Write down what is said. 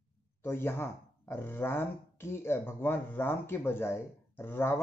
तो यहाँ भगवान राम के बजाय रावण।